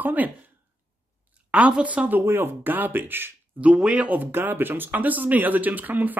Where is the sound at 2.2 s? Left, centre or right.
Right.